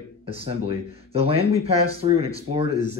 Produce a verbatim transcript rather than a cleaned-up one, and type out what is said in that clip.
Assembly. The land we passed through and explored is